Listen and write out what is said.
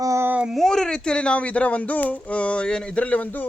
ಮೂರು ರೀತಿಯಲ್ಲಿ ನಾವು ಇದರ ಒಂದು ಏನು ಇದರಲ್ಲಿ ಒಂದು.